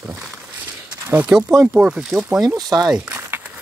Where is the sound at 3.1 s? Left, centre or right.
Right.